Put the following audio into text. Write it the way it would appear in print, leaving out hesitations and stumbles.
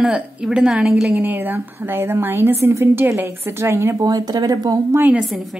ഇവിടെ നിന്നാണെങ്കിൽ എങ്ങനെ എഴുതാം? അതായത് മൈനസ് ഇൻഫിനിറ്റി അല്ലേ, എക്സെട്ര ഇങ്ങനെ പോകും. എത്ര വരെ പോകും? Minus infinity.